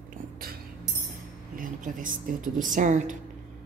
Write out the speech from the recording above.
Pronto. Olhando pra ver se deu tudo certo.